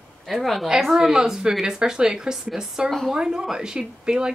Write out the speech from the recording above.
Everyone loves food. Everyone loves food, especially at Christmas, so why not? She'd be like